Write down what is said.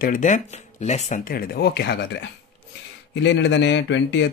ಹೇಳಿದೆ? ಲೆಸ್ ಅಂತ ಹೇಳಿದೆ. ಓಕೆ, ಹಾಗಾದರೆ ಇಲ್ಲೇನು ಹೇಳಿದಾನೆ? 20th.